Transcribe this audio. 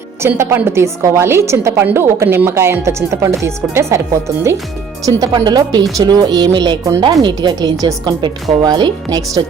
చింతపండు తీసుకోవాలి. చింతపండు ఒక నిమ్మకాయ అంత చింతపండు తీసుకుంటే సరిపోతుంది. చింతపండులో పీచులు ఏమీ లేకుండా నీట్గా క్లీన్ చేసుకొని పెట్టుకోవాలి. నెక్స్ట్.